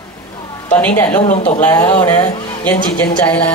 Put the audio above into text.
ตอนนี้แดดร่มลมตกแล้วนะ เย็นจิตเย็นใจแล้ว